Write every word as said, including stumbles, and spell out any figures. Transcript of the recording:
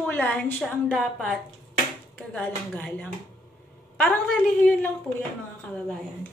Siya ang dapat kagalang-galang. Parang relihiyon lang po yan, mga kababayan.